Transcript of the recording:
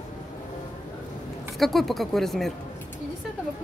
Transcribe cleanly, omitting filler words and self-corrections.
С какой по какой размер? 50.